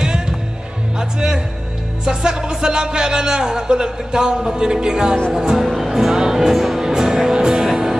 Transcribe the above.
An·ching saksa gipinko salam ka·e agana, nang·ko dingtangbate nikenga ine agana.